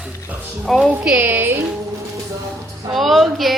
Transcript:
Окей. Окей.